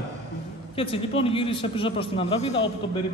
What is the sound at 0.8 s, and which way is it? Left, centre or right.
A man's voice, centre.